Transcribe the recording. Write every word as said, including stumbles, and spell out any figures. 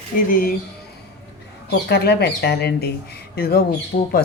ఇది కుక్కర్లో పెట్టాలండి. ఇదిగో ఉప్పు, పసుపు.